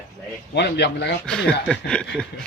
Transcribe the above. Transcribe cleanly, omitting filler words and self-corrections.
หัวเหลี่ยมๆไปแล้วครับก็นี่แหละ